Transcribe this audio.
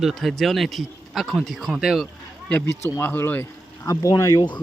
Deuq taeqdzae-awr nae arkanq tiqkanq taef-eu yabi tsof nga heu lor-eq. Arbawr nar yawhuiq.